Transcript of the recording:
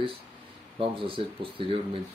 Vamos a hacer posteriormente.